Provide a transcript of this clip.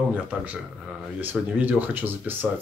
У меня также, я сегодня видео хочу записать.